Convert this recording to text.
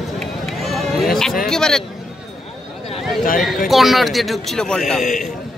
একেবারে কর্নার দিয়ে ঢুকছিল বলটা।